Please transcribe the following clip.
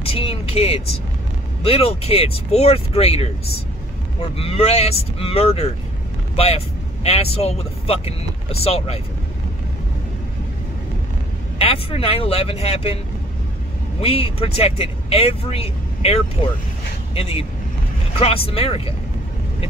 Teen kids, little kids, fourth graders, were mass murdered by an asshole with a fucking assault rifle. After 9/11 happened, we protected every airport across America.